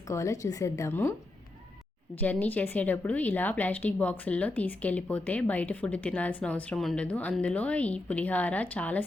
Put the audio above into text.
చేసుకోవాలో చూసేద్దాము. జర్నీ చేసేటప్పుడు ఇలా ప్లాస్టిక్ బాక్సుల్లో తీసుకెళ్ళిపోతే బయట ఫుడ్ తినాల్సిన అవసరం ఉండదు. అందులో ఈ పులిహార చాలా.